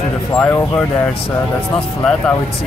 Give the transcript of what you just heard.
To the flyover, that's not flat, I would see.